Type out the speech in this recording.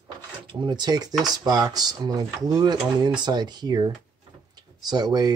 I'm going to take this box, I'm going to glue it on the inside here, so that way